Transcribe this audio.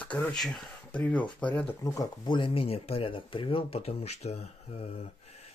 Короче, привел в порядок, ну как, более-менее в порядок привел, потому что